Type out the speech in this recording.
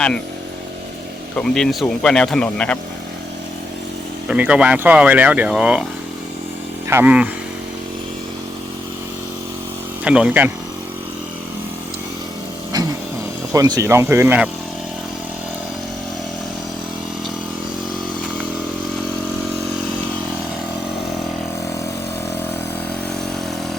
าน ถมดินสูงกว่าแนวถนนนะครับ ตรงนี้ก็วางท่อไว้แล้ว เดี๋ยว ทำ ถนนกัน พ่นสีรองพื้นนะครับ